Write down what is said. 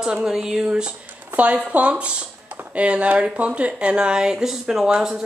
So I'm going to use 5 pumps, and I already pumped it, and this has been a while since